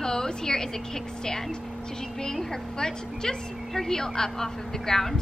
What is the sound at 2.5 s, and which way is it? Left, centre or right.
A woman's voice, left.